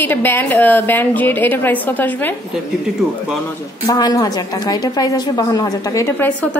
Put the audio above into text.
এটা band Z, এটা price কত আসবে? এটা 52, 52,000। 52,000 টাকা। এটা প্রাইস আসবে 52,000 টাকা। এটা প্রাইস কত?